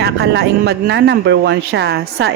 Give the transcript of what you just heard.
Akalaing magna number 1 siya sa